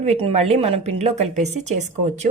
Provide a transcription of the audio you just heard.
వీటిని మళ్ళీ మనం పిండిలో కలిపేసి చేసుకోవచ్చు.